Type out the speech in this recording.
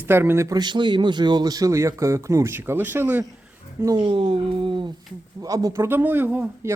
Терміни пройшли, і ми вже його лишили як кнурчика. Лишили, ну, або продамо його, як.